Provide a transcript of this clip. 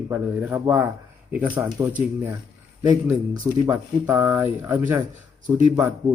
ไปเลยนะครับว่าเอกสารตัวจริงเนี่ยเลข1สูติบัตรผู้ตายไม่ใช่สูติบัตรบุ